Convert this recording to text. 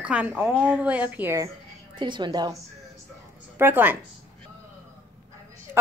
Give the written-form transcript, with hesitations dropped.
Climbed all the way up here to this window. Brooklyn.